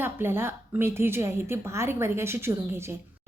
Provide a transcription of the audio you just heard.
आपल्याला मेथी जी आहे ती बारीक बारीक अशी चिरून घ्यायची आहे.